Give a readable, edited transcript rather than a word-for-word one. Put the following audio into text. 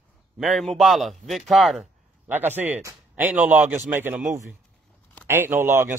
Mary Mubala, Vic Carter. Like I said, ain't no law against making a movie. Ain't no law against.